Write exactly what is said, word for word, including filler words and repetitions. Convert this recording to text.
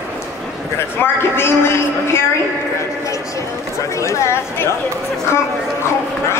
Mark Conveniently Perry. Come, come.